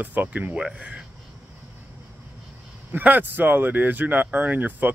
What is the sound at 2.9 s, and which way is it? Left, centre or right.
Speech, right.